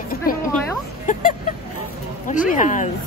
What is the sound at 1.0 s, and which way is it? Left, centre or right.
Vehicle, left.